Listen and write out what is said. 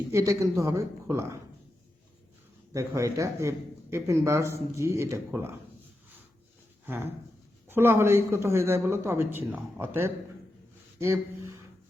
এটা কিন্তু হবে খোলা। দেখো, এটা F inverse জি, এটা খোলা। হ্যাঁ, খোলা হলে কত হয়ে যায় বলো তো? অবিচ্ছিন্ন। অতএব এফ।